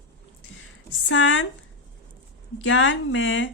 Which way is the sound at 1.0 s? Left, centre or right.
Left.